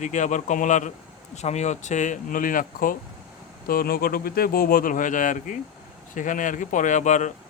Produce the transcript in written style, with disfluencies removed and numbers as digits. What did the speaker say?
এদিকে আবার কমলার স্বামী হচ্ছে নলিনাক্ষ। তো নৌকাডুবিতে বউ বদল হয়ে যায় আর কি। সেখানে আর কি পরে আবার।